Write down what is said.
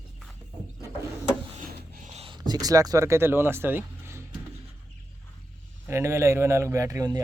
6 lakhs వరకు అయితే loan వస్తుంది. 2024 బ్యాటరీ ఉంది.